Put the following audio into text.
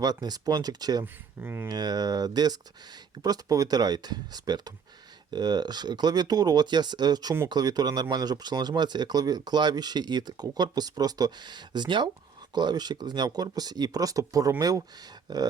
Ватний спонжик чи диск і просто повитирайте спиртом. Клавіатуру, от я чому клавіатура нормально вже почала нажиматися, я клавіші і корпус просто зняв, клавіші, зняв корпус і просто промив.